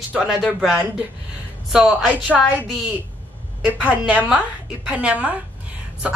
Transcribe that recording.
To another brand. So I tried the Ipanema. So